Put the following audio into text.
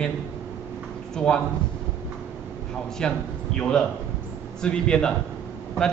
边钻，好像有了，是不是变了？那。